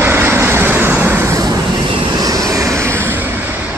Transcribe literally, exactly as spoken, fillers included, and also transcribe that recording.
(no speech)